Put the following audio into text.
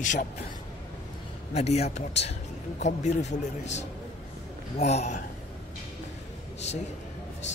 Shop na di airport. Look how beautiful it is. Wow. See?